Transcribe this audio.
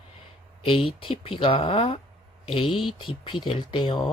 ATP가 ADP 될 때요.